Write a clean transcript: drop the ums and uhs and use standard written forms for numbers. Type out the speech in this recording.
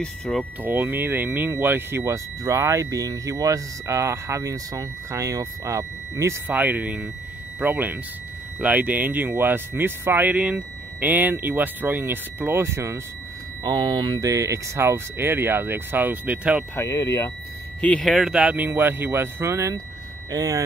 Truck told me that meanwhile he was driving, he was having some kind of misfiring problems, like the engine was misfiring and it was throwing explosions on the exhaust area, the tailpipe area. He heard that meanwhile he was running, and